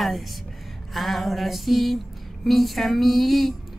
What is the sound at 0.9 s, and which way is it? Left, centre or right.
A woman's voice, centre.